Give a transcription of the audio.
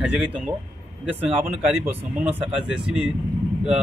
Khaijagwi tongo. Hingke chwng abono karwi bo chwng bongno sakha je chini.